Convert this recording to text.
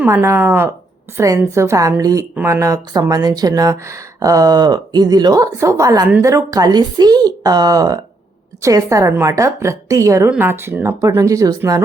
మన friends, family, మనకు సంబంధించిన ఇదిలో. సో వాళ్ళందరూ కలిసి చేస్తారనమాట ప్రతి ఇయరు. నా చిన్నప్పటి నుంచి చూస్తున్నాను.